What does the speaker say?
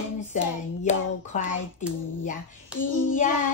生有块地呀，咿呀。